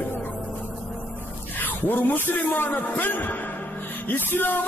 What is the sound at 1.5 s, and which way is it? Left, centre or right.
A man's voice, left.